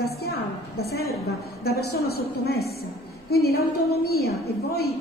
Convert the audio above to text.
Da schiava, da serva, da persona sottomessa. Quindi l'autonomia, e voi